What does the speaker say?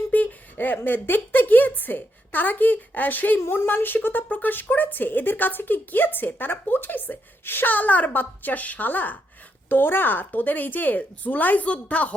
দেখতে গিয়েছে? তারা কি সেই মন মানসিকতা প্রকাশ করেছে? এদের কাছে কি গিয়েছে? তারা পৌঁছাইছে? শালার বাচ্চা শালা, তোরা তোদের এই যে জুলাই যোদ্ধা।